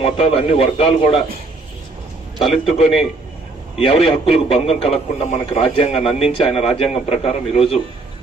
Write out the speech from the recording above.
మతాలు, అన్ని వర్గాలు కూడా తలెత్తుకొని ఎవరి హక్కులకు భంగం కలగకుండా మనకు రాజ్యాంగాన్ని అందించి ఆయన రాజ్యాంగం ప్రకారం ఈరోజు.